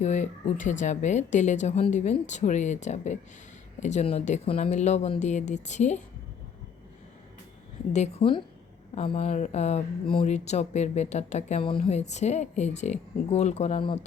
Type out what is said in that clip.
উঠে যাবে, তেলে যখন দিবেন ছড়িয়ে যাবে। এই জন্য দেখুন আমি লবণ দিয়ে দিচ্ছি। দেখুন আমার মুড়ির চপের বেটারটা কেমন হয়েছে। এই যে গোল করার মতো।